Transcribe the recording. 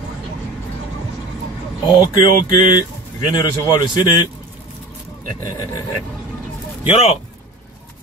Ok. Je viens de recevoir le CD. Yoro.